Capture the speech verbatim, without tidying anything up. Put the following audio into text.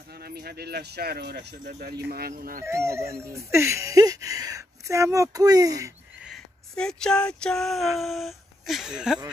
Sono amica della Sciara, ora c'ho da dargli mano un attimo, bambino. Siamo qui. Say ciao ciao. Sì.